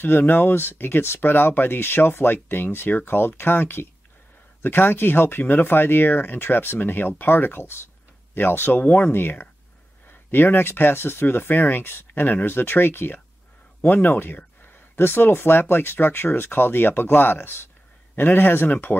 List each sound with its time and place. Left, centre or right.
0.0 s speech: left